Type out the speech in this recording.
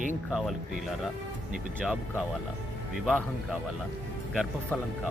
ఏం కావాలి ప్రియులారా? నీకు జాబ్ కావాలా? వివాహం కావాలా? గర్భఫలం కావాలా?